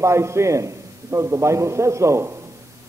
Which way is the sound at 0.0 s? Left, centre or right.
Right.